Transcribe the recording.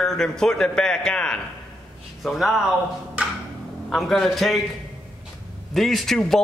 And putting it back on. So now I'm going to take these two bolts.